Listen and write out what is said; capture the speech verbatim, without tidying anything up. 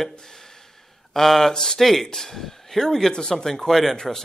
Uh, state. Here we get to something quite interesting.